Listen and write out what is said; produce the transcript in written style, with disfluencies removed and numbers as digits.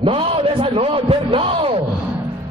No, de esa no, no.